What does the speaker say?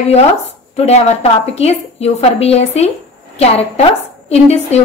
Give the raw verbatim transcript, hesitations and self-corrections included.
Viewers, today our topic is Euphorbiaceae characters. In this